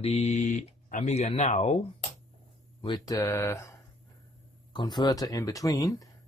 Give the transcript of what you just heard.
The AmigaNow with the converter in between.